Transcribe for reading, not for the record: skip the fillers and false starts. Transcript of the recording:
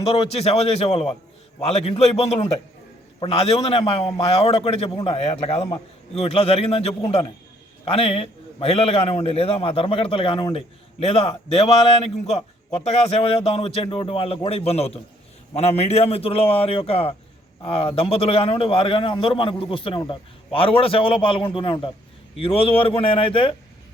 అందరూ వచ్చి సేవ చేసేవాళ్ళు. వాళ్ళకి ఇంట్లో ఇబ్బందులు ఉంటాయి. ఇప్పుడు నాదేముంది, నేను మా ఆవిడ ఒక్కడే చెప్పుకుంటా, అట్లా కాదమ్మా, ఇగో ఇట్లా జరిగిందని చెప్పుకుంటాను. కానీ మహిళలు కానివ్వండి, లేదా మా ధర్మకర్తలు కానివ్వండి, లేదా దేవాలయానికి ఇంకో కొత్తగా సేవ చేద్దామని వచ్చేటువంటి వాళ్ళకు కూడా ఇబ్బంది అవుతుంది. మన మీడియా మిత్రుల వారి యొక్క దంపతులు కానివ్వండి, వారు కానీ అందరూ మన గుడికి వస్తూనే ఉంటారు. వారు కూడా సేవలో పాల్గొంటూనే ఉంటారు. ఈ రోజు వరకు నేనైతే